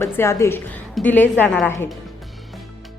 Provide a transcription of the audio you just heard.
आदेश दिले जाणार आहेत.